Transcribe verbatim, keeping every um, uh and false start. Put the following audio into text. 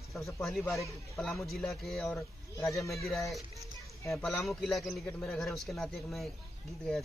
सबसे पहली बार एक पलामू जिला के और राजा मेदिनी राय पलामू किला के निकट मेरा घर है, उसके नाते एक मैं गीत गाया।